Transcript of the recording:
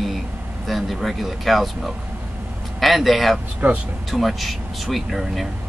Than the regular cow's milk. And they have Disgusting. Too much sweetener in there.